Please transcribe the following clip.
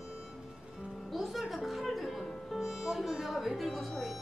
무 썰던 칼을 들고는 이걸 내가 왜 들고 서 있지?